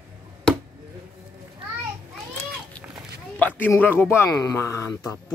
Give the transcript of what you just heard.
Pattimura Gobang, mantap.